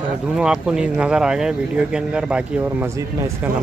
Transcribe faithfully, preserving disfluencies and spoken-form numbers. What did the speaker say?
तो दोनों आपको नज़र आ गए वीडियो के अंदर। बाकी और मज़ीद मैं इसका नंबर।